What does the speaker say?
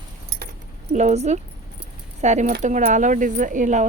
Blouse. Sari మొత్తం కూడా all over design ఇలా.